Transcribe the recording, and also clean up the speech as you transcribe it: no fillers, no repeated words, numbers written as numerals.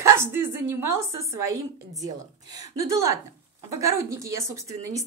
Каждый занимался своим делом. Ну да ладно, в огороднике я, собственно, не